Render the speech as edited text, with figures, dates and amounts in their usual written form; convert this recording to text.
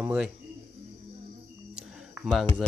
Màng giấy.